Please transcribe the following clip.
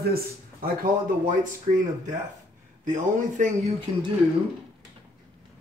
This, I call it the white screen of death. The only thing you can do